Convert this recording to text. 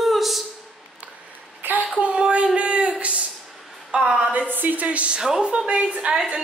Kijk hoe mooi luxe. Oh, dit ziet er zoveel beter uit. En